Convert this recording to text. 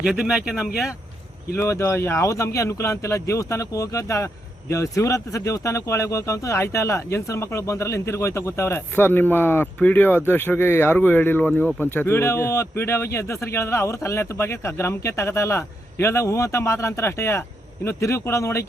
ಗೆದ್ದ ಮ್ಯಾಕೆ ನಮಗೆ ಇಲ್ಲಿ ಯಾವ್ದು ನಮಗೆ ಅನುಕೂಲ ಅಂತಿಲ್ಲ. ದೇವಸ್ಥಾನಕ್ಕೆ ಹೋಗೋದು, ಶಿವರಾತ್ರಿ ದೇವಸ್ಥಾನಕ್ಕೆ ಒಳಗೆ ಹೋಗಂತೂ ಆಯ್ತಾ ಇಲ್ಲ. ಹೆಂಗಸರ ಮಕ್ಕಳು ಬಂದ್ರಲ್ಲ ಹಿಂತಿರುಗಿ ಹೋಯ್ತಾ ಗೊತ್ತವ್ರೆ. ಸರ್, ನಿಮ್ಮ PDO ಅಧ್ಯಕ್ಷರಿಗೆ ಯಾರಿಗೂ ಹೇಳಿಲ್ವಾ ನೀವು ಪಂಚಾಯತ್? PDOಗೆ ಅಧ್ಯಕ್ಷರಿಗೆ ಹೇಳಿದ್ರೆ ಅವ್ರ ತಲೆನೆತ್ತ ಬಗ್ಗೆ ಗ್ರಾಮಕ್ಕೆ ತಗತಾ ಇಲ್ಲ. ಹೇಳ್ದಾಗ ಹೂ ಅಂತ ಮಾತ್ರ ಅಂತಾರೆ ಅಷ್ಟೇ. ಇನ್ನು ತಿರುಗಿ ಕೂಡ ನೋಡಿ.